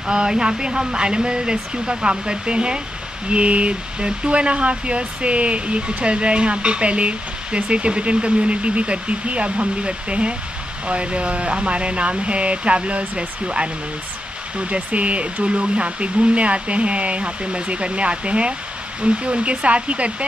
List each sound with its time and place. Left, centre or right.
0.0 s speech: centre